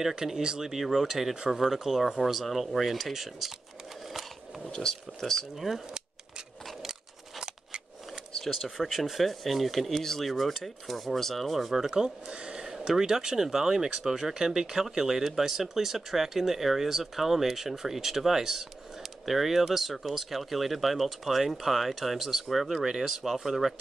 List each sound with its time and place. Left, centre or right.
0.2 s speech: centre
4.7 s speech: centre
5.7 s speech: centre
6.8 s a sound: centre
8.7 s speech: centre
11.5 s speech: centre
11.9 s speech: right
12.6 s a sound: centre
13.0 s speech: right; by 22.8 s centre
22.8 s speech: centre